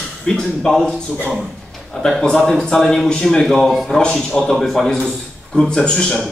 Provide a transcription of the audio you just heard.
Bitten, bald zu kommen. A tak poza tym wcale nie musimy Go prosić o to, by Pan Jezus wkrótce przyszedł.